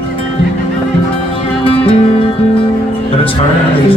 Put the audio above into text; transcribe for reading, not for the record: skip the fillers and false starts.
But it's hard.